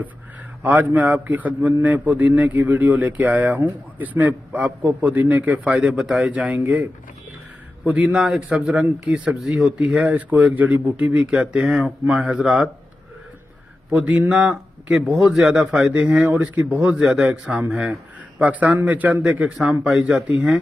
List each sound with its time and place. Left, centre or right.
0.6 s a man's voice: right
8.1 s speech: centre
9.8 s speech: centre
11.3 s speech: centre
13.8 s a man's voice: centre